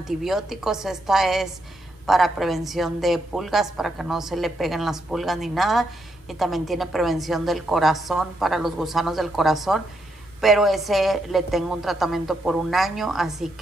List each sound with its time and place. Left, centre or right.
0.2 s a woman's voice: centre